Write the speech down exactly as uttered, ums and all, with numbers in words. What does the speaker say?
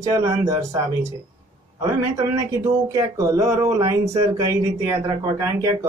વિચલન દર્શાવે છે. હવે મેં તમને કીધું કે આ કલરો લાઇનસર કઈ રીતે યાદ રાખવા, કારણ કે આ.